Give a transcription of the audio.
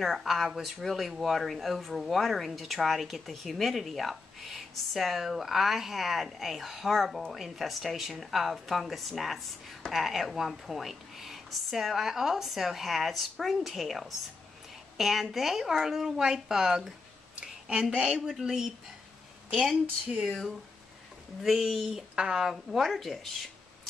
I was really watering, overwatering to try to get the humidity up. So I had a horrible infestation of fungus gnats at one point. So I also had springtails, and they are a little white bug, and they would leap into the water dish.